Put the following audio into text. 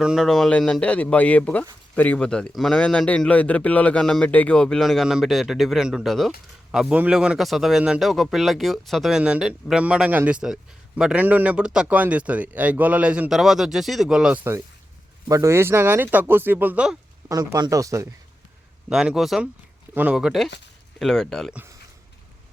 ఉండడం వల్ల ఏంటంటే అది బాగా ఏపుగా పెరిగిపోతుంది. మనం ఏంటంటే ఇంట్లో ఇద్దరు పిల్లలకి అన్నం పెట్టేకి ఓ పిల్లలకి అన్నం పెట్టే ఎట్లా డిఫరెంట్ ఉంటుందో, ఆ భూమిలో కనుక సతవ ఏంటంటే ఒక పిల్లకి సతవ ఏంటంటే బ్రహ్మాండంగా అందిస్తుంది. బట్ రెండు ఉన్నప్పుడు తక్కువ అందిస్తుంది. అవి గొల్లలు వేసిన తర్వాత వచ్చేసి ఇది గొల్ల వస్తుంది. బట్ వేసినా కానీ తక్కువ సీపులతో మనకు పంట వస్తుంది. దానికోసం మనం ఒకటే ఇలా పెట్టాలి.